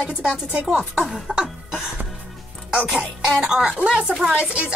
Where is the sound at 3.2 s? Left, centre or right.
Centre.